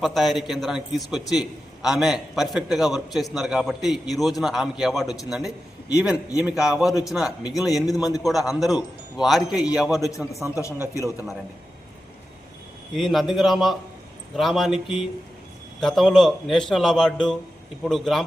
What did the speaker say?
తయారీ కేంద్రానికి తీసుకొచ్చి ఆమె పర్ఫెక్ట్గా వర్క్ చేస్తున్నారు కాబట్టి ఈ రోజున ఆమెకి అవార్డు వచ్చిందండి. ఈవెన్ ఈమెకి ఆ అవార్డు వచ్చిన మిగిలిన 8 మంది కూడా అందరూ వారికే ఈ అవార్డు వచ్చినంత సంతోషంగా ఫీల్ అవుతున్నారండి. ఈ నందిగ్రామ గ్రామానికి గతంలో నేషనల్ అవార్డు, ఇప్పుడు గ్రామ